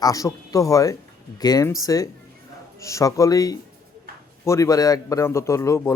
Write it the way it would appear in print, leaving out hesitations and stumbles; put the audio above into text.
আসক্ত হয় গেমসে। সকলেই পরিবারে একবারে অন্তত হলেও।